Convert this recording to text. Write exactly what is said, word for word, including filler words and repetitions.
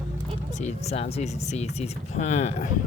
สี่สิบสาม สี่สิบสี่ สี่สิบห้า